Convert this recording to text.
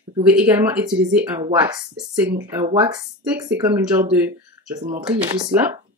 Vous pouvez également utiliser un wax stick. Un wax stick, c'est comme une genre de... Je vais vous montrer, il est juste là.